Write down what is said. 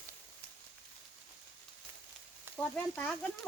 ถอดแว่นตากัน